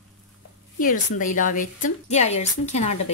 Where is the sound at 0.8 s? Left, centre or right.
Left.